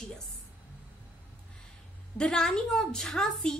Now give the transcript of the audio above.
The Rani of Jhansi